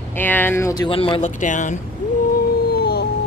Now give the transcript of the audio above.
And we'll do one more look down.